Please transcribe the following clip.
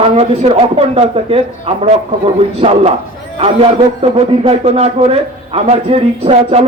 বাংলাদেশের অখণ্ডতাকে আমরা রক্ষা করবো ইনশাল্লাহ। আমি আর বক্তব্য দীর্ঘায়িত না করে আমার যে রিক্সা চালক।